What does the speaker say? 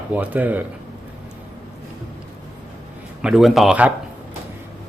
Water มาดูกันต่อครับ